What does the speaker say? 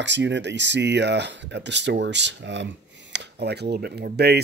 unit that you see at the stores. I like a little bit more bass.